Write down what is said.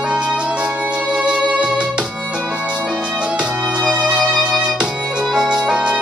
(no speech)